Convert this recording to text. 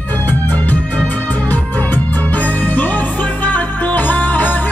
दोष ना तोहार।